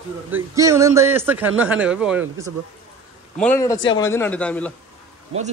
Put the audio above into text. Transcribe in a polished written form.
के हुँदैन त यस्तो खान नखाने भए पो के छ ब्रो? मलाई पनि एउटा चिया बनाइदिनु नि दामी। ल म चाहिँ।